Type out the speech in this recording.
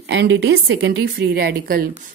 And it is secondary free radical.